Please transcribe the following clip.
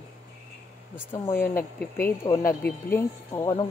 Gusto mo yung nagpi-fade o nagbi-blink o anong.